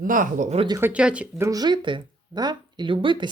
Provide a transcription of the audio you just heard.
Нагло, вроде хотять дружити, да, і любити.